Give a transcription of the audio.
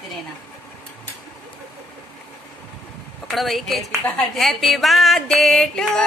पकड़ो भाई cake. Happy birthday to.